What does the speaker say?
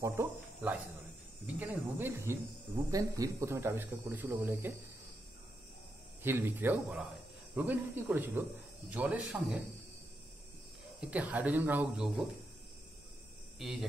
Photolysis বলে। বিজ্ঞানী Ruben hill প্রথমে এটা আবিষ্কার করেছিল বলে একে হিল বিক্রিয়াও বলা হয়। রুবেন হিল কি করেছিল, জলের সঙ্গে একটি হাইড্রোজেন গ্রাহক যৌগ এই যে।